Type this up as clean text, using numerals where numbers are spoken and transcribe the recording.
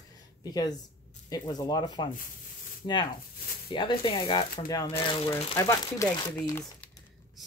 because it was a lot of fun. Now, the other thing I got from down there was I bought two bags of these.